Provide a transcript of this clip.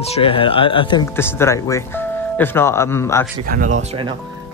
Straight ahead. I think this is the right way. If not, I'm actually kind of lost right now.